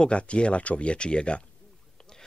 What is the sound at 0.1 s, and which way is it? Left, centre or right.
Speech, left.